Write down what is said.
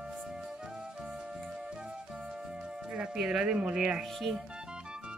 La piedra de moler ají.